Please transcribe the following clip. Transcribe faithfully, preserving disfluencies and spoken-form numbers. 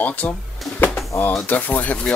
Want them, uh, definitely hit me up.